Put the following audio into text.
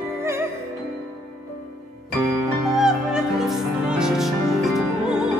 Стежечку.